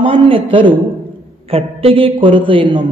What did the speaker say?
ಸಾಮಾನ್ಯ ತರು ಕಟ್ಟಿಗೆ ಕೊರತೆಯನ್ನು.